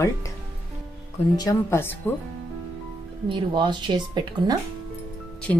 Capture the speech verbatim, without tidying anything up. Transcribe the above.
కొంచెం పసుపు, మీరు వాష్ చేసి పెట్టుకున్న.